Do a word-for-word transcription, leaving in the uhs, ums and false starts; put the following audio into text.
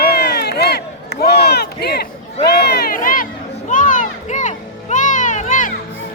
Вовки! Вперед! Вовки! Вперед!